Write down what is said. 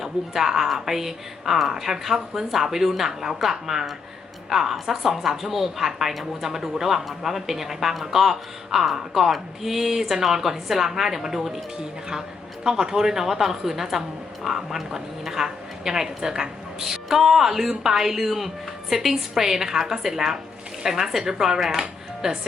ดี๋ยวบูมจะไปทานข้าวกับเพื่อนสาวไปดูหนังแล้วกลับมาสัก2-3ชั่วโมงผ่านไปเนี่ยบูมจะมาดูระหว่างวันว่ามันเป็นยังไงบ้างแล้วก็ก่อนที่จะนอนก่อนที่จะล้างหน้าเดี๋ยวมาดูกันอีกทีนะคะ ต้องขอโทษด้วยนะว่าตอนคืนน่าจะมันกว่านี้นะคะ ยังไงเดี๋ยวเจอกัน ก็ลืมไปลืม setting spray นะคะ ก็เสร็จแล้วแต่งหน้าเสร็จเรียบร้อยแล้วเหลือ